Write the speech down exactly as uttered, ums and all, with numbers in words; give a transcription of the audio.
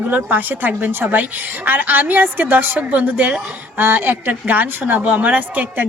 পাশে থাকবেন সবাই। আর আমি আজকে দর্শক বন্ধুদের একটা গান শোনাবো। আমার আজকে একটা।